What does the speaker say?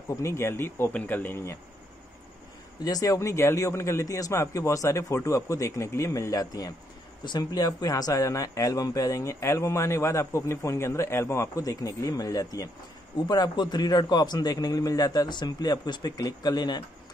आपको अपनी gallery open कर लेनी है। तो जैसे आप अपनी गैलरी ओपन कर लेती हैं, इसमें आपके बहुत सारे फोटो आपको देखने के लिए मिल जाती हैं। तो सिंपली आपको यहाँ से आ जाना है, एल्बम पे आ जाएंगे। एल्बम आने के बाद आपको अपने फ़ोन के अंदर एल्बम आपको देखने के लिए मिल जाती है। ऊपर आपको 3 डॉट का ऑप्शन देखने के लिए मिल जाता है, तो सिंपली आपको इस पर क्लिक कर लेना है।